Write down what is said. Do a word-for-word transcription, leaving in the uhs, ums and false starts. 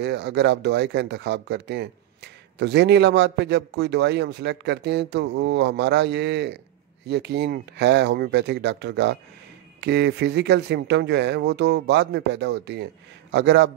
अगर आप दवाई का इंतख़ाब करते हैं तो ज़हनी अलामात पे जब कोई दवाई हम सेलेक्ट करते हैं तो वो हमारा ये यकीन है होम्योपैथिक डॉक्टर का कि फ़िज़िकल सिम्टम जो हैं वो तो बाद में पैदा होती हैं। अगर आप।